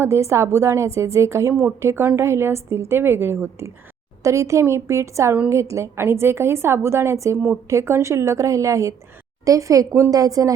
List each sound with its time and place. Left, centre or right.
0.0 s a woman's voice: right
4.2 s a woman's voice: right